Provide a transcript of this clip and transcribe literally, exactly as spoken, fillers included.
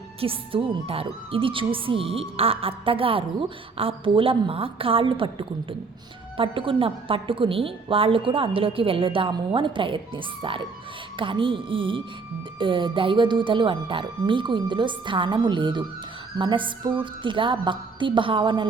ఎక్కిస్తూ ఉంటారు. ఇది చూసి ఆ అత్తగారు ఆ పోలమ్మ కాళ్ళు పట్టుకుంటుంది. పట్టుకున్న పట్టుకుని వాళ్ళు కూడా అందులోకి వెళదాము అని ప్రయత్నిస్తారు. కానీ ఈ దైవదూతలు అంటారు, మీకు ఇందులో స్థానము లేదు, మనస్ఫూర్తిగా భక్తి భావన.